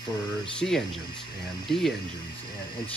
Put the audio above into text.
for C engines and D engines and